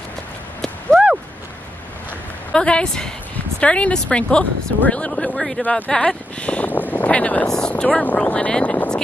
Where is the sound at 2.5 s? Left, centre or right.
Centre.